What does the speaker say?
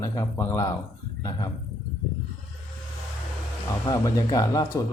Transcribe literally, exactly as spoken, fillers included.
นะครับฝั่งลาวนะครับ เอาภาพบรรยากาศล่าสุด